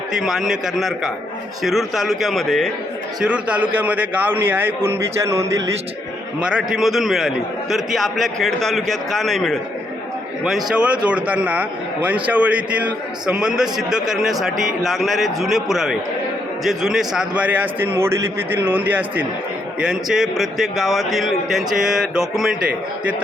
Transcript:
ती मान्य करणार का? शिरूर तालुक्यामध्ये गावनिहाय कुणबीच्या नोंदी लिस्ट मराठीमधून मिळाली तर ती आपल्या खेड तालुक्यात का नाही मिळत? वंशावळ जोडताना वंशावळीतील संबंध सिद्ध करण्यासाठी लागणारे जुने पुरावे, जे जुने सातबारे असतील, मोडलिपीतील नोंदी असतील, यांचे प्रत्येक गावातील त्यांचे डॉक्युमेंट आहे ते.